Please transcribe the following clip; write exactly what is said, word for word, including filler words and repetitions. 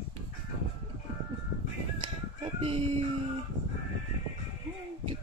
Puppy.